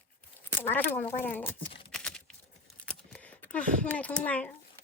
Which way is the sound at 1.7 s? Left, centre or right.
Left.